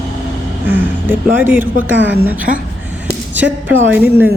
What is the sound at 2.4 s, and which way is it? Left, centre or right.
Speech, right.